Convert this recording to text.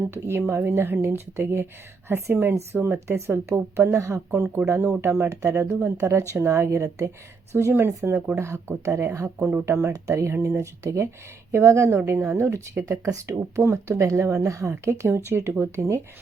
ಈ ಮಾವಿನ ಹಣ್ಣಿನ ಜೊತೆಗೆ ಹಸಿಮೆಣಸು ಮತ್ತು ಸ್ವಲ್ಪ ಉಪ್ಪನ್ನು ಹಾಕ್ಕೊಂಡು ಕೂಡ ಊಟ ಮಾಡ್ತಾರೆ. ಅದು ಒಂಥರ ಚೆನ್ನಾಗಿರುತ್ತೆ. ಸೂಜಿ ಮೆಣಸನ್ನು ಕೂಡ ಹಾಕ್ಕೋತಾರೆ, ಹಾಕ್ಕೊಂಡು ಊಟ ಮಾಡ್ತಾರೆ ಈ ಹಣ್ಣಿನ ಜೊತೆಗೆ. ಇವಾಗ ನೋಡಿ, ನಾನು ರುಚಿಗೆ ತಕ್ಕಷ್ಟು ಉಪ್ಪು ಮತ್ತು ಬೆಲ್ಲವನ್ನು ಹಾಕಿ ಕಿವುಚಿ ಇಟ್ಕೋತೀನಿ.